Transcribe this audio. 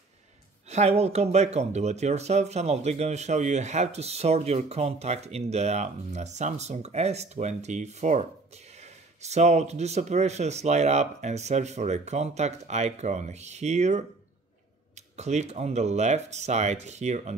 Hi, welcome back on Do It Yourself channel. They're going to show you how to sort your contact in the Samsung S24. So to this operation, slide up and search for the contact icon here. Click on the left side here on